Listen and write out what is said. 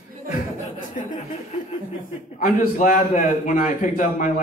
I'm just glad that when I picked up my